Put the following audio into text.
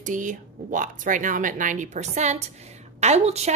watts. Right now I'm at 90%. I will check.